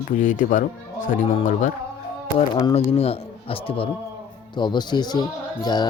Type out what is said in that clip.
পুজো দিতে পারো শনি মঙ্গলবার, আবার অন্য দিনও আসতে পারো। তো অবশ্যই এসে যারা।